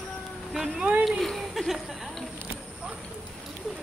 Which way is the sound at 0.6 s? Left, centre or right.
Centre.